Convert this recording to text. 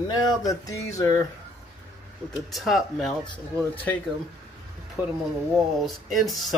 Now that these are with the top mounts, I'm going to take them and put them on the walls inside.